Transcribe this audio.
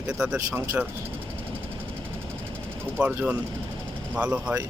তাদের সংসার উপার্জন ভালো হয়।